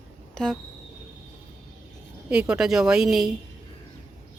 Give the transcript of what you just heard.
থাক, এই কটা জবাই নেই।